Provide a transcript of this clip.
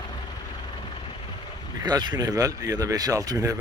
Birkaç gün evvel ya da 5-6 gün evvel.